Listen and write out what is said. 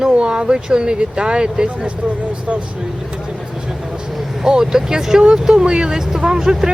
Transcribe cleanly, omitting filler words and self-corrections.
Ну, а ви чого не вітаєтесь? Потому что мы уставшие и не хотим отвечать на ваши вопросы. О, так якщо ви втомились, то вам вже треба.